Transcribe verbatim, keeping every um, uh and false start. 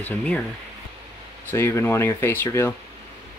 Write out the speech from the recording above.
Is a mirror. So you've been wanting a face reveal?